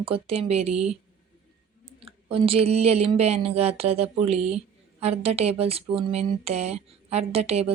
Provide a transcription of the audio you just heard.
ಕೊತ್ತಂಬರಿ, ಒಂಜಿ ಎಲ್ಯ ಲಿಂಬೆಹಣ್ಣು ಗಾತ್ರದ ಪುಳಿ, ಅರ್ಧ ಟೇಬಲ್ ಸ್ಪೂನ್ ಮೆಂತೆ, ಅರ್ಧ ಟೇಬಲ್.